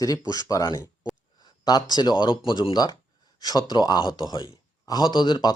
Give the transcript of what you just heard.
স্ত্রী পুষ্পা রানী, তার ছেলে অরূপ মজুমদার 17 আহত হয়। আহতদের।